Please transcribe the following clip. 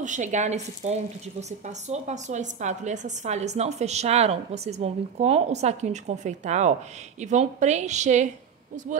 Chegar nesse ponto de você passou a espátula e essas falhas não fecharam, vocês vão vir com o saquinho de confeitar, ó, e vão preencher os buracos.